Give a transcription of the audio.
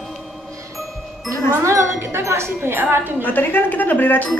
Gimana kalau kita kasih banyak racun ya? Oh, tadi kan kita udah beli racun.